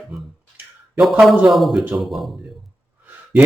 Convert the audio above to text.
역함수하고 교점 구하면 돼요.